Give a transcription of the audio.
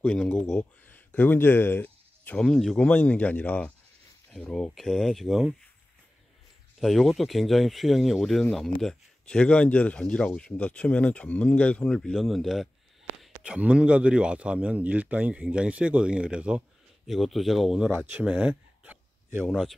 있는 거고, 그리고 이제 점 이거만 있는 게 아니라 이렇게 지금, 자, 요것도 굉장히 수형이 오래된 나무인데 제가 이제 전지하고 있습니다. 처음에는 전문가의 손을 빌렸는데 전문가들이 와서 하면 일당이 굉장히 세거든요. 그래서 이것도 제가 오늘 아침에